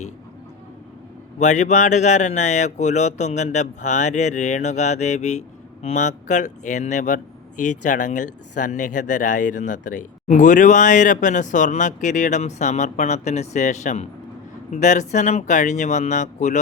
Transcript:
വഴിപാടുകാരനായ കുലോത്തുങ്കന്റെ ഭാര്യ രേണുകാദേവി, മക്കൾ എന്നിവർ ഈ ചടങ്ങിൽ സന്നിഹിതരായിരുന്നത്രേ. ഗുരുവായൂരപ്പന് സ്വർണ്ണക്കിരീടം സമർപ്പണത്തിന് ശേഷം ദർശനം കഴിഞ്ഞു വന്ന.